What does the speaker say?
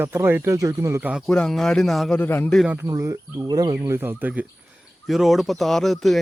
അത്ര റേറ്റ് ചോദിക്കുന്നുള്ളൂ. കാക്കൂർ അങ്ങാടി നാഗ ഒരു 2 കിലോമീറ്ററിനുള്ളിൽ ദൂരെ വരുന്നുള്ളൂ ഈ സ്ഥലത്തേക്ക്. ഈ റോഡ് ഇപ്പോൾ താറെടുത്ത്.